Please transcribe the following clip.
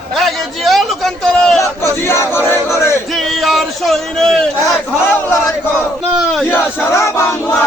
এক জিয়া লোকান্তরে, জিয়া করে করে, জিয়ার সৈনিক এক হও, লড়াই করো। নাই। জিয়া সারা বাংলা।